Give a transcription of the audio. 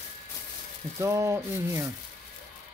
It's all in here.